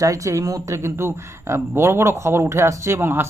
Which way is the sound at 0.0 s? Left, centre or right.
Right.